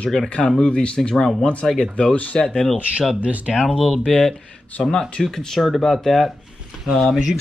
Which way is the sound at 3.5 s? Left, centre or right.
Centre.